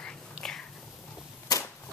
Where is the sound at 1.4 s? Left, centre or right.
Left.